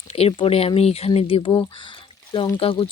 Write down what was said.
এরপরে আমি এখানে দেব লঙ্কা কুচি।